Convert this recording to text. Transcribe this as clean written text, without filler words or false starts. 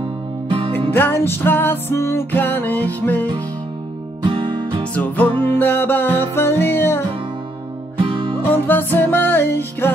In deinen Straßen kann ich mich so wunderbar verlieren. Und was immer ich gerade